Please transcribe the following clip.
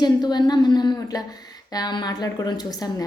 జంతువన్నా మనము ఇట్లా మాట్లాడుకోవడం చూస్తాం.